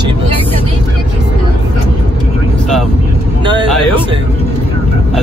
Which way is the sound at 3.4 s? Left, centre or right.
Centre.